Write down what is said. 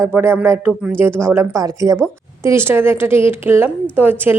তারপরে আমরা একটু যেহেতু ভাবলাম পার্কে যাব, 30 টাকাতে একটা টিকিট কিনলাম। তো ছেলে।